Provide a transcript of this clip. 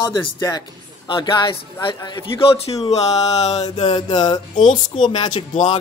This deck. Guys, if you go to the Old School Magic blog.